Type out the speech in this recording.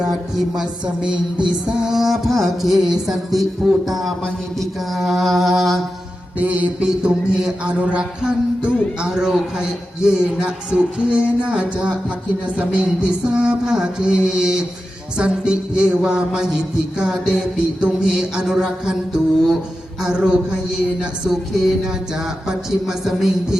Puratthimasmiṃ disābhāge santi bhūtā mahiddhikā, tepi tumhe anurakkhantu ārogyena sukhena ca. Dakkhiṇasmiṃ disābhāge santi devā mahiddhikā, tepi tumhe anurakkhantu ārogyena sukhena ca. Pacchimasmiṃ